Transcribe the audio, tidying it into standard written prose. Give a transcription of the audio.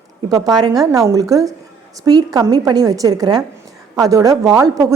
இப்போ பாருங்கள், நான் உங்களுக்கு ஸ்பீட் கம்மி பண்ணி வச்சுருக்கிறேன். அதோட வால் பகுதி.